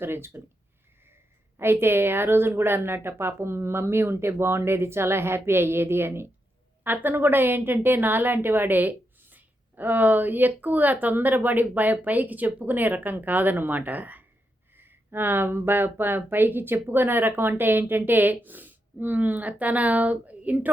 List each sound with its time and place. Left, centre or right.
0.0 s a woman's voice: right
1.5 s a woman's voice: right